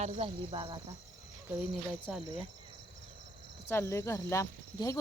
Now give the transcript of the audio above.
झाली बाग आता, कळी निघाय चालू या, चाललोय घरला. घ्या.